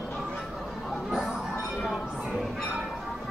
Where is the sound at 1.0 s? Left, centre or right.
Centre.